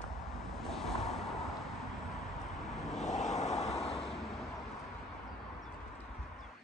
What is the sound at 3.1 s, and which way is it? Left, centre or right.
Vehicle, left.